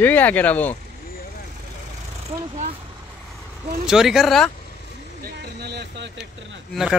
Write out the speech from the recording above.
ये क्या कह रहा वो? कौन सा? चोरी कर रहा? ट्रैक्टर ना ले, ट्रैक्टर ना। न कर।